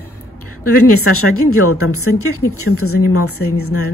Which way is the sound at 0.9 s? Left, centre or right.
Left.